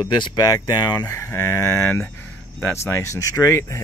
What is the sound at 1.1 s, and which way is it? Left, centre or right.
Speech, left.